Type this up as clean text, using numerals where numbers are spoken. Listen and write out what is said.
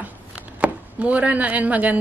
Mura na and maganda.